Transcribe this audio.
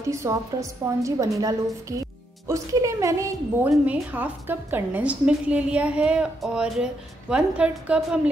ही soft और spongy vanilla loaf की। उसके लिए मैंने एक बोल में half cup condensed milk ले लिया है और 1/3 कप हम।